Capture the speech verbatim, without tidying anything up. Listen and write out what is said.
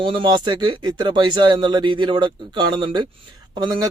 മൂന്ന് മാസത്തേക്ക് ഇത്ര പൈസ എന്നുള്ള രീതിയിൽ ഇവിടെ കാണുന്നുണ്ട്. അപ്പം നിങ്ങൾക്ക്.